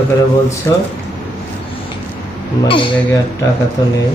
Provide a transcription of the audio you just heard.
করে বলছো, মানে ব্যাগে আর টাকা তো নেই।